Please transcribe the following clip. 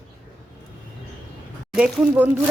দেখুন বন্ধুরা।